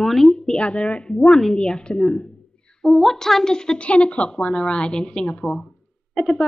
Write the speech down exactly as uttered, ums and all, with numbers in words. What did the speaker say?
Morning, the other at one in the afternoon. What time does the ten o'clock one arrive in Singapore? At about.